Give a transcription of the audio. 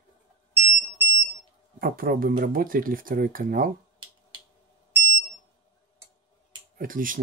Попробуем, работает ли второй канал. Отлично.